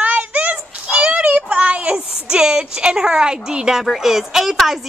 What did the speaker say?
This cutie pie is Stitch, and her ID number is A50.